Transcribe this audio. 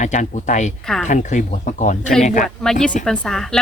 อาจารย์ปู่ไต ค่ะ ท่านเคยบวชมาก่อน เคย ใช่ไหมครับ บวชมา 20 พรรษาแล้ว